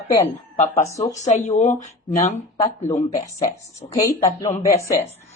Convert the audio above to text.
Papel, papasok sa iyo ng tatlong beses. Okay? Tatlong beses.